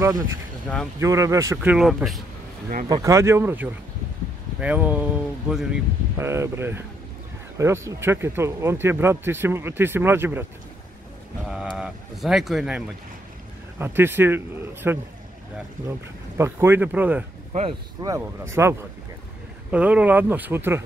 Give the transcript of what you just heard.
Radnički. Znam. Đura beše krilo opasno. Znam. Pa kad je umro Đura? Pa evo godinu i po. E bre. A ja sam, čekaj to, on ti je brat, ti si mlađi brat. A, Zajko je najmlađi. A ti si srednji? Da. Dobro. Pa ko ide prodaje? Pa Slavo, brate. Slavo? Pa dobro, ladno, sutra.